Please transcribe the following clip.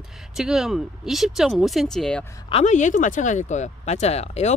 지금 20.5cm예요. 아마 얘도 마찬가지일 거예요. 맞아요.